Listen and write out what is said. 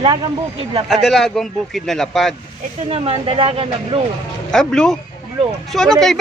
Dalagang bukid lapad. Ah, dalagang bukid na lapad. Ito naman, dalaga na blue. Ah, blue? Blue. So anong kaiba?